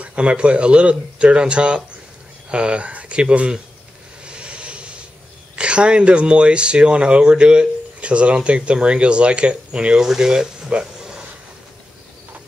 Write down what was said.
I might put a little dirt on top. Keep them kind of moist. You don't want to overdo it because I don't think the moringas like it when you overdo it. But.